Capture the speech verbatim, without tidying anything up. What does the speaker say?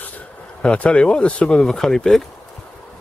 And I tell you what, there's some of them are kind of big.